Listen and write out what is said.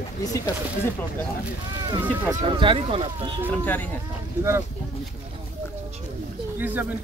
इसी का सर, इसी प्लॉट का है ना, इसी प्लॉट का। कर्मचारी कौन आपका? कर्मचारी है। इधर इस जब।